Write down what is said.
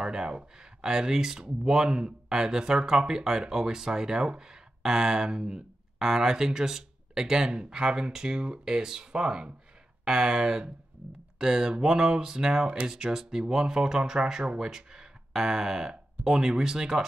Out. At least one, the third copy, I'd always side out. And I think just, again, having two is fine. The one-ofs now is just the one Photon Trasher, which only recently got